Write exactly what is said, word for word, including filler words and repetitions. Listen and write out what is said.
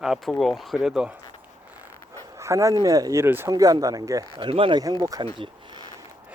아프고 그래도 하나님의 일을 선교한다는 게 얼마나 행복한지.